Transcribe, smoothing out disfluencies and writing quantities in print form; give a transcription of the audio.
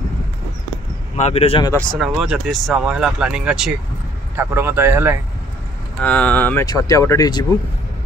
ମା ବିରଜାଙ୍କ ଦର୍ଶନ ହେବ। ଯଦି ସମୟ ହେଲା, ପ୍ଲାନିଂ ଅଛି, ଠାକୁରଙ୍କ ଦୟା ହେଲେ ଆମେ ଛତିଆ ବଟ ଟିକେ ଯିବୁ।